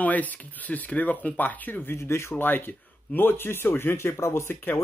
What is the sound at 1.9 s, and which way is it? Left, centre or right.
Speech, left.